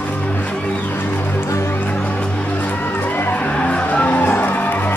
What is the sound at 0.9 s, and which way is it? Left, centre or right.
Music, left.